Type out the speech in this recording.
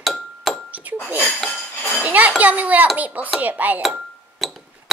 It's too big. They're not yummy without maple syrup either.